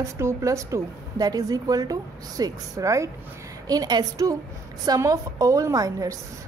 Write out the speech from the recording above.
2 plus 2, that is equal to 6, right? In S2, sum of all minors.